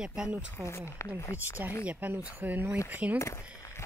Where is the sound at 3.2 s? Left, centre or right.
Left.